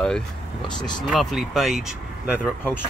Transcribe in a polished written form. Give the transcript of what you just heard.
We've got this lovely beige leather upholstery.